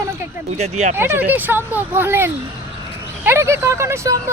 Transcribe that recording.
ওইটা দিয়ে আপনার সাথে এটা কি সম্ভব বলেন? এটা কি কখনো সম্ভব?